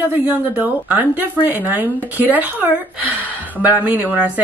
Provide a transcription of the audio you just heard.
Other young adult. I'm different and I'm a kid at heart. But I mean it when I say